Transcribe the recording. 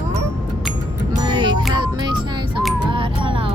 ไม่ถ้าไม่ใช่สมมติว่าถ้าเรา